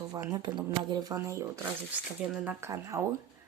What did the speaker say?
Będą nagrywane i od razu wstawiane na kanał.